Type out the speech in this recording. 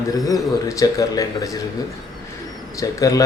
வந்திருக்கு, ஒரு செக்கர்லேயும் கிடச்சிருக்கு. செக்கரில்.